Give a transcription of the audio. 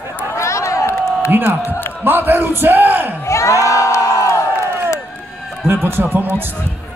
Jinak. Máte ruce? Bude potřeba pomoct.